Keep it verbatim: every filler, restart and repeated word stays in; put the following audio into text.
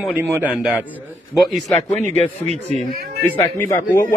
Money more than that. But it's like when you get free thing, it's like me back. What,